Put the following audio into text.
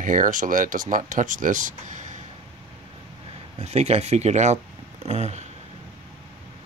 Hair so that it does not touch this. I think I figured out.